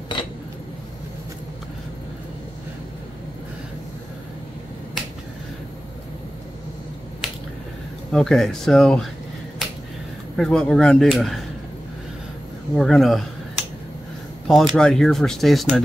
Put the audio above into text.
Okay, so here's what we're gonna do. We're gonna pause right here for Stacen. I